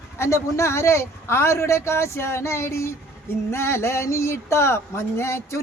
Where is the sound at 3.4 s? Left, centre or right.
Left.